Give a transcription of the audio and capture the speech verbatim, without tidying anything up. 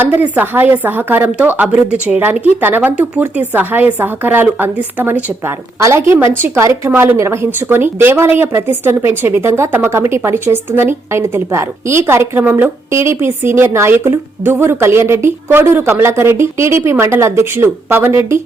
అందరి సహాయ సహకారంతో అభివృద్ధి చేయడానికి తన వంతు పూర్తి సహాయ సహకారాలు అందిస్తామని చెప్పారు. అలాగే మంచి కార్యక్రమాలు నిర్వహించుకొని దేవాలయ ప్రతిష్టను పెంచే విధంగా తమ కమిటీ పనిచేస్తుందని ఆయన తెలిపారు. ఈ కార్యక్రమంలో టీడీపీ సీనియర్ నాయకులు దువ్వూరు కళ్యాణ్ రెడ్డి, కోడూరు కమలాకర్ రెడ్డి, టీడీపీ మండల అధ్యక్షులు పవన్ రెడ్డి.